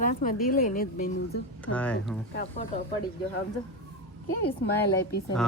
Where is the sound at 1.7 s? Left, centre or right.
Centre.